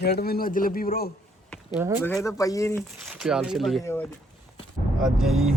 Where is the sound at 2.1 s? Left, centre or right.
Centre.